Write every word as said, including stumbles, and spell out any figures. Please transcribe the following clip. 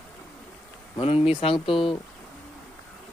म्हणून मी सांगतो.